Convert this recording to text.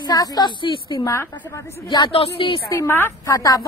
Σας το σύστημα, για το σύστημα.